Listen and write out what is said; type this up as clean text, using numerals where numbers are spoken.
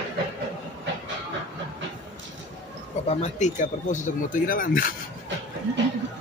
Papá mastica a propósito, como estoy grabando.